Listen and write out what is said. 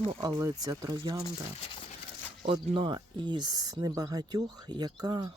Але ця троянда одна із небагатьох, яка